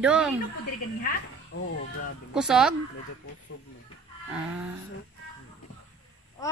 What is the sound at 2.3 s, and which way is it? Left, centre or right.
Speech, centre.